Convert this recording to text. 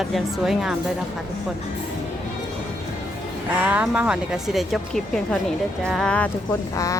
อย่างสวยงามเลยนะคะทุกคน มาหอดนี่ก็สิได้จบคลิปเพียงเท่านี้เด้อจ้าทุกคนค่ะ